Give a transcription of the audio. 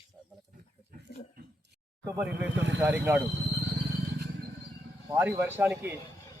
October 29 తారీఖు నాడు భారీ వర్షానికి.